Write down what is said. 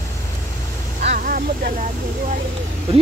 Aha, muda na.